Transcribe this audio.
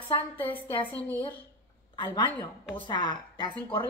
Laxantes te hacen ir al baño, o sea, te hacen correr.